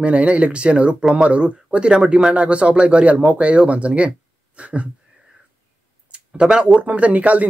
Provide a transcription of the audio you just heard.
होइन, इलेक्ट्रिसियनहरू, प्लम्बरहरू कति राम्रो डिमान्ड आएको छ, अप्लाई गरिहाल, मौका यो भन्छन् कि। तपाईँलाई वर्क पर्मिट त निकालिदिन्छ।